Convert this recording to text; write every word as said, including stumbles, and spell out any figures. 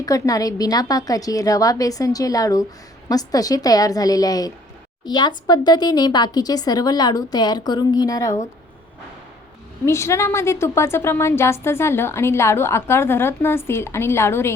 चिकटणारे बिना पाकाचे रवा बेसनचे लाडू मस्त असे तयार झालेले आहेत. याच पद्धतीने बाकीचे सर्व लाडू तयार करून घेणार आहोत. मिश्रणामध्ये तुपाचं प्रमाण जास्त झालं आणि लाडू आकार धरत नसतील आणि लाडू.